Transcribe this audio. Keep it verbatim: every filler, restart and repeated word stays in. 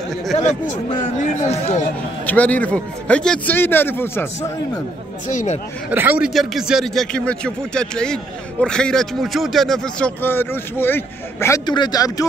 ثمانين وفوق. ثمانين فوق، هي تسعين ألف وصافي. تسعين ألف. تسعين ألف. الحولي ديال الكزاري كما تشوفوا تاع العيد والخيرات موجودة هنا في السوق الأسبوعي بحد ولاد عبدو.